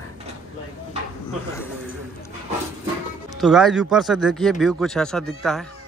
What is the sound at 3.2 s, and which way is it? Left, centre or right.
Speech, centre.